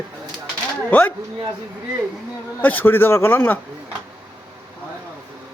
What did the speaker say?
ওই সরিয়ে দেওয়ার করলাম না।